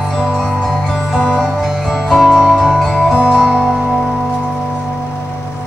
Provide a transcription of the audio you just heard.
(no speech)